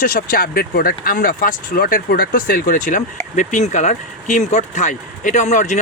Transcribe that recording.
সবচেয়ে update product, আমরা first লটের প্রোডাক্টও সেল করেছিলাম, পিঙ্ক কালার কিমকট থাই, এটা আমরা অরিজিনাল।